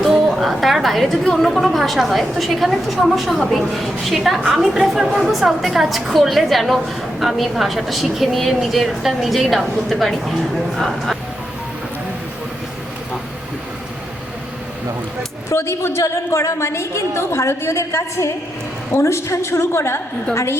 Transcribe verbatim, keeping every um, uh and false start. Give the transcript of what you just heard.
তো আহ, তার বাইরে যদি অন্য কোনো ভাষা হয় তো সেখানে তো সমস্যা হবেই। সেটা আমি প্রেফার করবো সাউথে কাজ করলে যেন আমি ভাষাটা শিখে নিয়ে নিজেরটা নিজেই ডাব করতে পারি। আ- প্রদীপ উজ্জ্বলন করা মানেই কিন্তু ভারতীয়দের কাছে অনুষ্ঠান শুরু করা। আর এই।